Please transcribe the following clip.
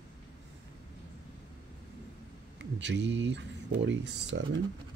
G47.